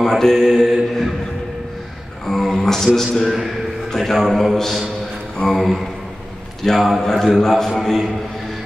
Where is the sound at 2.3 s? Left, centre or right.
Centre.